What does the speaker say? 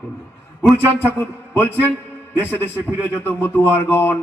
গুরুচাঁদ ঠাকুর বলছেন, দেশে দেশে ফিরে যত মতুয়ার গণ।